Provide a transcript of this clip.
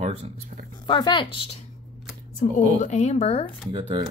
Cards in this pack. Farfetch'd. Some old amber. You got the